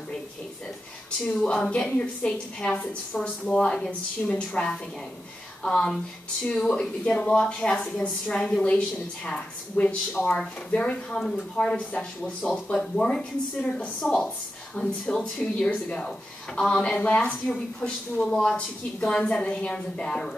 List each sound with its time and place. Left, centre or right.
1.2 s a woman's voice: centre
3.2 s a woman's voice: centre